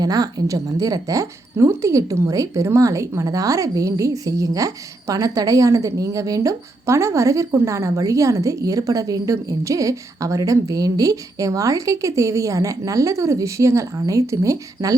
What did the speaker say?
என்ற மந்திரத்தை 108 முறை பெருமாளை மனதார வேண்டி செய்யுங்க. பணத்தடையானது நீங்க வேண்டும், பண வரவிற்குண்டான வழியானது ஏற்பட வேண்டும் என்று அவரிடம் வேண்டி என் வாழ்க்கைக்கு தேவையான நல்லதொரு விஷயங்கள் அனைத்துமே.